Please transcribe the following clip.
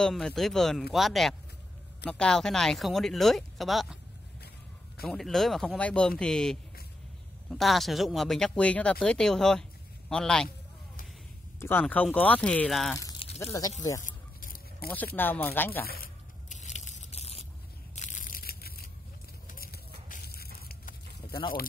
Bơm tưới vườn quá đẹp, nó cao thế này không có điện lưới các bác, không có điện lưới mà không có máy bơm thì chúng ta sử dụng bình ắc quy chúng ta tưới tiêu thôi, ngon lành. Chứ còn không có thì là rất là rách việc, không có sức nào mà gánh cả. Để cho nó ổn.